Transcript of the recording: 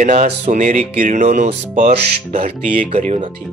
એના સોનેરી કિરણોનો સ્પર્શ ધરતીએ કર્યો નથી.